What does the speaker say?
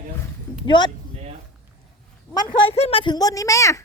ยศ มันเคยขึ้นมาถึงบนนี้ไหมอะ